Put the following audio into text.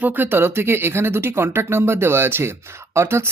পক্ষের তরফ থেকে এখানে দুটি কন্ট্যাক্ট নাম্বার দেওয়া আছে, অর্থাৎ।